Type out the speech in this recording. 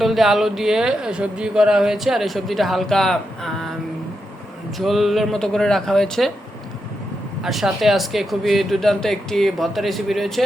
দিয়ে আলু দিয়ে সবজি করা হয়েছে, আর এই সবজিটা হালকা ঝোলের মতো করে রাখা হয়েছে। আর সাথে আজকে খুবই দুর্দান্ত একটি ভর্তা রেসিপি রয়েছে।